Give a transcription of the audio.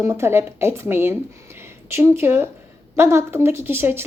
Talep etmeyin. Çünkü ben aklımdaki kişi